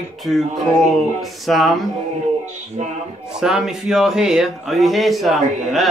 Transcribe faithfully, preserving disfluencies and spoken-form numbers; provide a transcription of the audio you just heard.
To call Sam. Sam, if you're here, are you here, Sam? Hello?